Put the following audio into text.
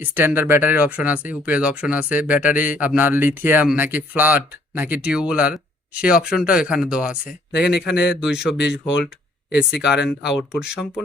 Standard ব্যাটারির option আছে, UPS option আছে, ব্যাটারি আপনার লিথিয়াম নাকি ফ্ল্যাট নাকি টিউবুলার, সেই অপশনটাও এখানে দেওয়া আছে। দেখেন এখানে 220 volt AC current output সম্পূর্ণ।